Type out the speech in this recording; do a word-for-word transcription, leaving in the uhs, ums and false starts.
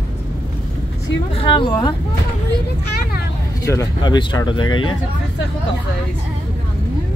Zie je, daar gaan we hoor. Mama, moet je dit aanhouden? चलो अभी start हो जाएगा ये। Het vliegtuig ook altijd.